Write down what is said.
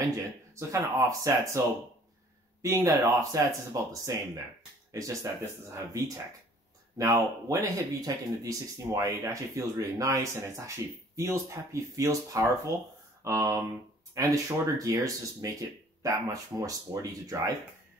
Engine, so it kind of offsets. So being that it offsets, it's about the same then. It's just that this doesn't have VTEC. Now, when it hit VTEC in the D16Y8, it actually feels really nice, and it actually feels peppy, feels powerful. And the shorter gears just make it that much more sporty to drive.